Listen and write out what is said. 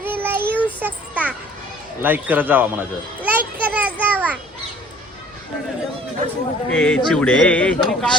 येऊ शकता. लाईक करत जावा म्हणायचं. लाईक करा जावा. ए चिवडे.